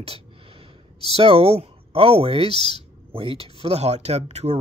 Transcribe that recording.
So, always wait for the hot tub to